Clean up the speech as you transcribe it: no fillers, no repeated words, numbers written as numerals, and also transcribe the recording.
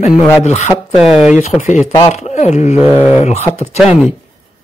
أنه هذا الخط يدخل في إطار الخط الثاني.